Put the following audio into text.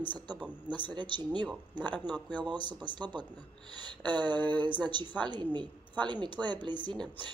Sa tobom na sljedeći nivo, naravno ako je ova osoba slobodna. Znači, fali mi tvoje blizine.